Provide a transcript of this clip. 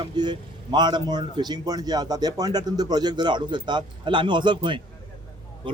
आमचे माड म्हण फिशींग पॉयंट जे आसा ते पॉयंटार तुमी प्रोजेक्ट जर हाडूंक शकतात जाल्यार आमी वचप खंय?